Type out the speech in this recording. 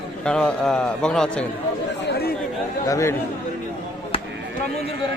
বকনা বাচ্চা কিন্তু গাভি এটি।